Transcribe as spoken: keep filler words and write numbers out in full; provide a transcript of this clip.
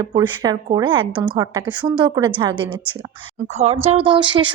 পরিষ্কার করে একদম ঘরটাকে সুন্দর করে ঝাড়ু দিয়ে নিচ্ছিলাম। ঘর ঝাড়ু দেওয়া শেষ।